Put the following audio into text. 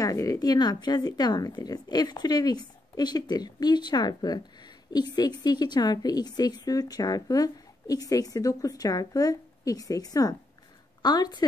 Diğerleri diye ne yapacağız? Devam edeceğiz. F türev x eşittir 1 çarpı x eksi 2 çarpı x eksi 3 çarpı x eksi 9 çarpı x eksi 10. Artı.